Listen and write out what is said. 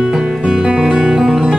(no speech)